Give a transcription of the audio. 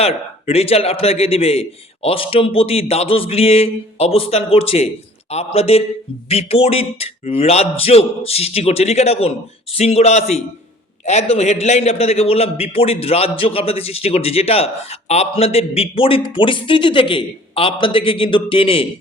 Result আপনাকে দিবে। অষ্টমপতি দ্বাদশ গৃহে অবস্থান করছে, আপনাদের বিপরীত রাজ্য সৃষ্টি করছে। লিখে রাখুন, সিংহ রাশি, একদম হেডলাইন আপনাদেরকে বললাম, বিপরীত রাজ্য আপনাদের সৃষ্টি করছে, যেটা আপনাদের বিপরীত পরিস্থিতি থেকে আপনাদেরকে কিন্তু টেনে।